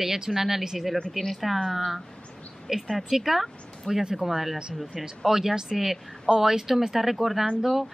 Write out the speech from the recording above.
Ya he hecho un análisis de lo que tiene esta chica, pues ya sé cómo darle las soluciones. O ya sé, o esto me está recordando.